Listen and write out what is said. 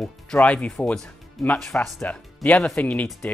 Drive you forwards much faster. The other thing you need to do